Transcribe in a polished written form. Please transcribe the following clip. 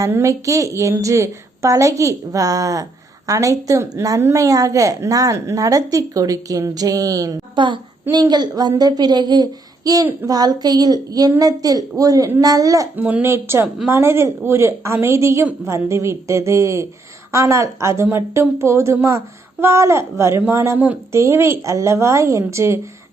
நன்மைக்கே என்று பழகி வா. அனைத்தும் நன்மையாக நான் நடத்தி கொடுக்கின்றேன். அப்பா, நீங்கள் வந்த பிறகு என் வாழ்க்கையில் எண்ணத்தில் ஒரு நல்ல முன்னேற்றம், மனதில் ஒரு அமைதியும் வந்துவிட்டது. ஆனால் அது மட்டும் போதுமா? வாழ வருமானமும் தேவை அல்லவா என்று.